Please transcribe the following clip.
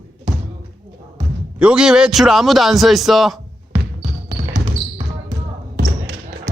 여기 왜 줄 아무도 안 서 있어?